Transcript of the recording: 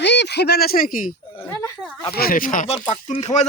এই ফাইবার আছে নাকি? আপনার একবার পাকতুন খাওয়া।